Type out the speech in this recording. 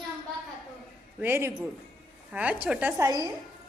आंबा खातो. Very good. हा छोटा साई.